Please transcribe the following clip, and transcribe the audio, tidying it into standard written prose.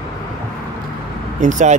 Inside